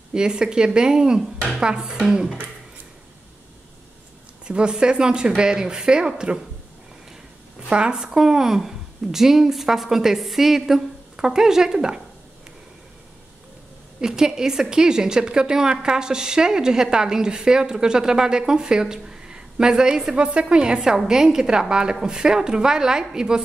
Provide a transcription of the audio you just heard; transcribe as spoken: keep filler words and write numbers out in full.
E esse aqui é bem facinho. Se vocês não tiverem o feltro, faz com jeans, faz com tecido, qualquer jeito dá. E que, isso aqui, gente, é porque eu tenho uma caixa cheia de retalhinho de feltro, que eu já trabalhei com feltro. Mas aí, se você conhece alguém que trabalha com feltro, vai lá e você